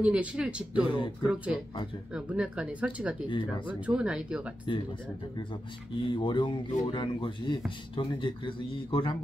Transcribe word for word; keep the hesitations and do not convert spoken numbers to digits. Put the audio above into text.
본인의 시를 짓도록 예, 그렇죠. 그렇게 맞아요. 어, 문학관에 설치가 돼 있더라고요. 예, 맞습니다. 좋은 아이디어 같습니다. 예, 맞습니다. 네. 그래서 이 월영교라는 것이 저는 이제 그래서 이걸 한번.